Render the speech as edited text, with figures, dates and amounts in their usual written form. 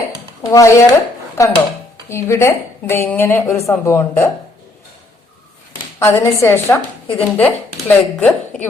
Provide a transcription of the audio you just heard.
വയറ് കണ്ടോ, ഇവിടെ ഇങ്ങനെ ഒരു സംഭവമുണ്ട്. അതിനുശേഷം ഇതിന്റെ പ്ലഗ്.